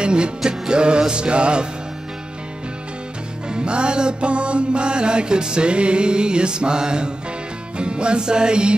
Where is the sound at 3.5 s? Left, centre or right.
Right.